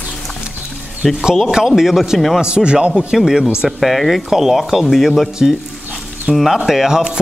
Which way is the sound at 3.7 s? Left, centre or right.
Centre.